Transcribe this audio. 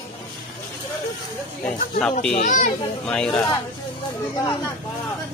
Oke, sapi Maira.